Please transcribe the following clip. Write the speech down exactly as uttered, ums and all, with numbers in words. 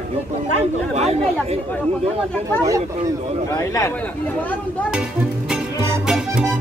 Yo por un dólar no bailo. Un dólar yo no bailo por un dólar. Bailar. Y le voy a dar un dólar.